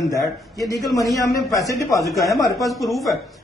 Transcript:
That ये legal money है, हमने पैसे डिपॉजिट कराए, हमारे पास प्रूफ है।